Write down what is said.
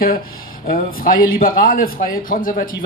Freie Liberale, Freie Konservative.